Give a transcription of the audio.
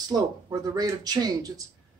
Slope, or the rate of change. It's